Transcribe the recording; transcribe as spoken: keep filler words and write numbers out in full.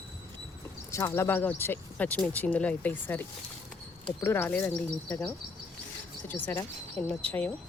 చాలా బాగా వచ్చాయి పచ్చిమిర్చి ఇందులో అయితే ఈసారి. ఎప్పుడూ రాలేదండి ఇంతగా. సో చూసారా ఎన్ని వచ్చాయో.